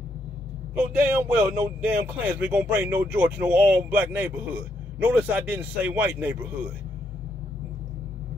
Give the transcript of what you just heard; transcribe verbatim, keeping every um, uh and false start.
No damn well, no damn Klansman gonna bring no joy to no all-black neighborhood. Notice I didn't say white neighborhood.